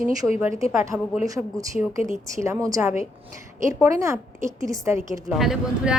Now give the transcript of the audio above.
জিনিস ওই বাড়িতে পাঠাবো বলে সব গুছিয়ে ওকে দিচ্ছিলাম, ও যাবে। এরপরে না 31 তারিখের ব্লগ। হ্যালো বন্ধুরা।